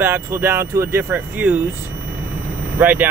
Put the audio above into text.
Axle down to a different fuse right down.